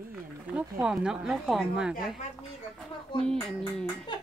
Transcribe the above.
ลาวพร้อมเนาะ ลาวพร้อมมากเลย มีอันนี้